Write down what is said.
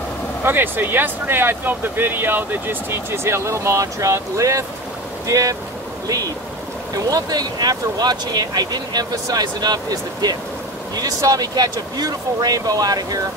Okay, so yesterday I filmed a video that just teaches you a little mantra: lift, dip, lead. And one thing after watching it I didn't emphasize enough is the dip. You just saw me catch a beautiful rainbow out of here.